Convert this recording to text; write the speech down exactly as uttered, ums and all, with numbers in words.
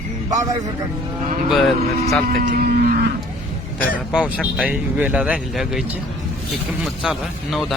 बाजार सरकारी. बर बर चालतंय, ठीक. तर पाहू शकता, ही वेला झालेल्या गायची ही किंमत चालू आहे नऊ दहा.